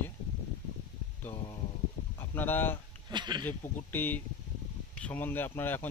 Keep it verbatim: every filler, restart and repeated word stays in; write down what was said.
তো আপনারা যে পুকুরটি সম্বন্ধে আপনারা এখন।